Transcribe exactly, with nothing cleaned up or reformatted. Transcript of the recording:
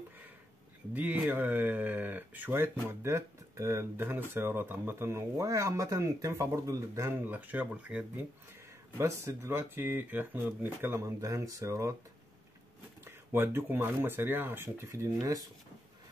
دي آه، شوية معدات آه، لدهان السيارات عامة، وعامة تنفع برضو للدهان الأخشاب والحاجات دي، بس دلوقتي إحنا بنتكلم عن دهان السيارات، وهديكم معلومة سريعة عشان تفيد الناس.